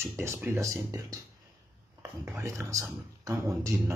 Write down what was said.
Cet esprit-là, c'est interdit. On doit être ensemble. Quand on dit non,